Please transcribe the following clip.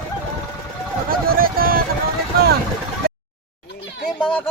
Mga jure ta, nakauwi pa. Okay, mga.